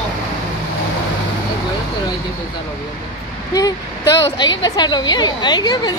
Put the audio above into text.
Es bueno, pero hay que pensarlo bien. Todos, hay que pensarlo bien, hay que pensarlo.